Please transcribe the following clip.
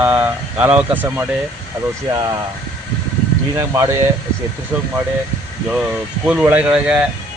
ಕಾಲಾವಕಾಶ ಮಾಡಿ, ಅದು ಕ್ಲೀನಾಗಿ ಮಾಡಿ, ಎತ್ತರಿಸೋಗಿ ಮಾಡಿ, ಸ್ಕೂಲ್ ಒಳಗಡೆಗೆ.